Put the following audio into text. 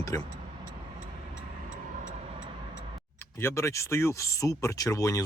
Я, до речі, стою в супер червоній.